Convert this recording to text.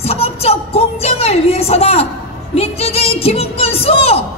사법적 공정을 위해서다. 민주주의 기본권 수호!